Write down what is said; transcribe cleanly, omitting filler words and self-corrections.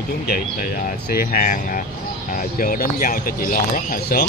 Chú anh chị thì xe hàng chờ đến giao cho chị Loan rất là sớm.